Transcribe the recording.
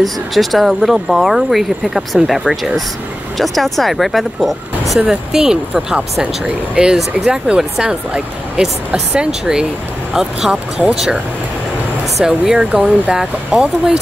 Is just a little bar where you could pick up some beverages just outside, right by the pool. So the theme for Pop Century is exactly what it sounds like. It's a century of pop culture. So we are going back all the way